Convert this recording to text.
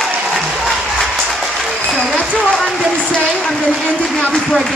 So that's all I'm going to say. I'm going to end it now before I get